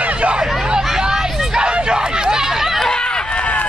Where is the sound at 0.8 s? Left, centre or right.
Centre.